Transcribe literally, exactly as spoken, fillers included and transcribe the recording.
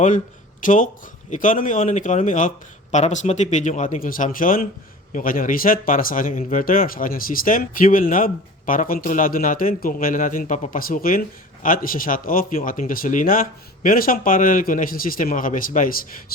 Choke, economy on and economy off para mas matipid yung ating consumption, yung kanyang reset para sa kanyang inverter, sa kanyang system, fuel knob para kontrolado natin kung kailan natin papapasukin at isa-shut off yung ating gasolina. Meron siyang parallel connection system, mga ka-Best Buys.